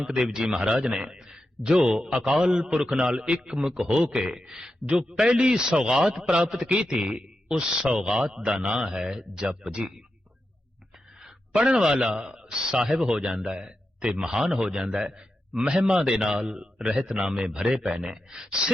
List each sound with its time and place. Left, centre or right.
0.0 s a man's voice: centre
11.2 s a man's voice: centre